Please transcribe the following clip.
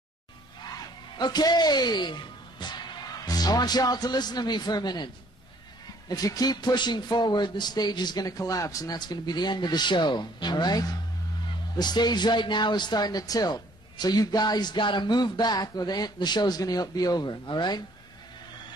Okay. I want you all to listen to me for a minute. If you keep pushing forward, the stage is going to collapse, and that's going to be the end of the show, all right? The stage right now is starting to tilt, so you guys got to move back or the show's going to be over, all right?